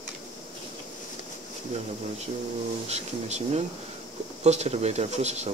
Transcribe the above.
Tibial nerve를 쭉 scan하시면 posterior medial process.